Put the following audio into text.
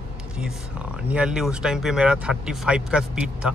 Fees nearly उस time पे मेरा 35 का स्पीड था।